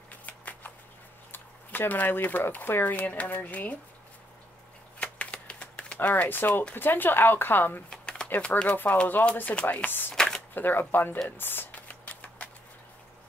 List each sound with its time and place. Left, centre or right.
0.3 s shuffling cards: left
1.3 s speech: left
4.9 s typewriter: left
5.9 s speech: left
7.9 s a sound: centre
8.4 s speech: left
10.1 s camera: centre
10.5 s speech: left
11.2 s typewriter: left